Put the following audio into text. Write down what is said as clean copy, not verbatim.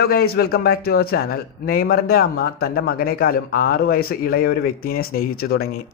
Hello guys, welcome back to our channel. നെയ്മറിന്റെ അമ്മ തന്റെ മകനേക്കാളും 6 വയസ്സ് ഇളയ ഒരു വ്യക്തിയെ സ്നേഹിച്ചു തുടങ്ങി.